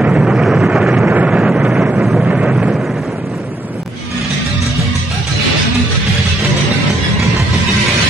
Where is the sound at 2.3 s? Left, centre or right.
Centre.